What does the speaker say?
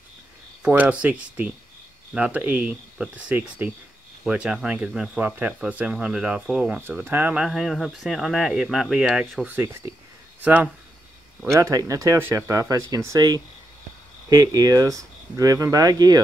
4L60, not the E, but the 60, which I think has been flopped out for $700 for once of a time. I ain't 100% on that. It might be an actual 60. So, we are taking the tail shaft off. As you can see, it is driven by a gear.